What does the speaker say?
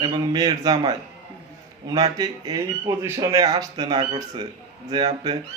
এবং মেয়ের জামাই, ওনাকে এই পজিশনে আসতে না করছে যে আপনি।